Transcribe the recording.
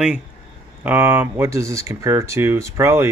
What does this compare to? It's probably